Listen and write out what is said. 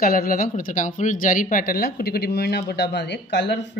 கலரில் தான் கொடுத்துருக்காங்க. ஃபுல் ஜரி பேட்டர்னில் குட்டி குட்டி மீனா புட்டா மாதிரி கலர்ஃபுல்.